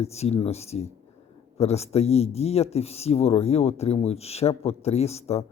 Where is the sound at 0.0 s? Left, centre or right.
Left.